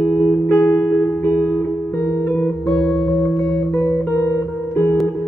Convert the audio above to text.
(no speech)